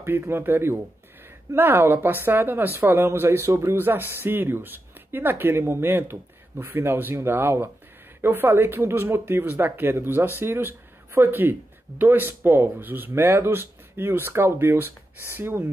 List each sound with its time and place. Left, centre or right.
0.0 s speech: right